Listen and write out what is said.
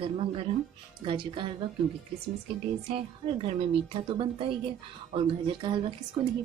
गर्मा गर्म गाजर का हलवा, क्योंकि क्रिसमस के डेज है, हर घर में मीठा तो बनता ही है और गाजर का हलवा किसको नहीं।